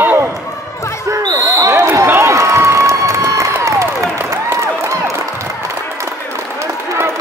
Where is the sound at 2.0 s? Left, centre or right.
Right.